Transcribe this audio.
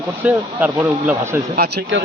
করছে, তারপরে ওগুলো ভাসাইছে। আচ্ছা।